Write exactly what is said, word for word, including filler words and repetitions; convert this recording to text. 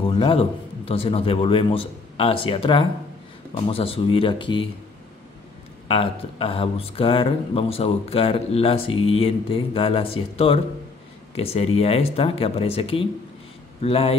Lado. Entonces nos devolvemos hacia atrás. Vamos a subir aquí a, a buscar, vamos a buscar la siguiente Galaxy Store, que sería esta que aparece aquí, Play.